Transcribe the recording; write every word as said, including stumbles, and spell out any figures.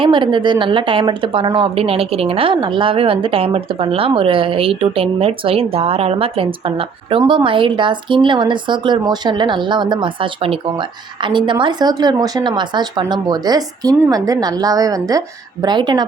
Time இருந்தது, நல்லா time எடுத்து பண்ணணும் அப்படின்னு நினைக்கிறீங்கன்னா நல்லாவே வந்து டைம் எடுத்து பண்ணலாம். ஒரு eight to ten minutes வரையும் தாராளமாக கிளென்ஸ் பண்ணலாம். ரொம்ப மைல்டாக ஸ்கின்ல வந்து சர்க்குலர் மோஷனில் நல்லா வந்து மசாஜ் பண்ணிக்கோங்க. அண்ட் இந்த மாதிரி சர்க்குலர் மோஷனில் மசாஜ் பண்ணும்போது ஸ்கின் வந்து நல்லாவே வந்து பிரைட்டன் அப்.